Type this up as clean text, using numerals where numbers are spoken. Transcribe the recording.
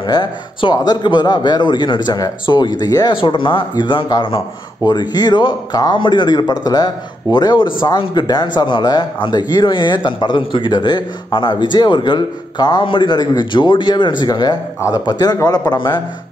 So அதற்கு பதிலாக வேற ஒரு ஹீரோ நடித்தாங்க. ஸோ இதை ஏன் சொல்கிறேன்னா இதுதான் காரணம். ஒரு ஹீரோ காமெடி நடிகர் படத்தில் ஒரே ஒரு சாங்க்கு டான்ஸ் ஆடுறதுனால அந்த ஹீரோயினே தன் படத்தை தூக்கிட்டாரு. ஆனால் விஜய் அவர்கள் காமெடி நடிகர்களுக்கு ஜோடியாகவே நடிச்சிருக்காங்க. அதை பற்றிலாம் கவலைப்படாமல்.